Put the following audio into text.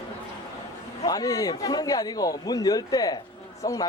아니, 푸는 게 아니고 문 열 때 쏙 나.